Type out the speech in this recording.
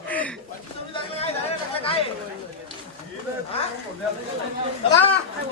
चला.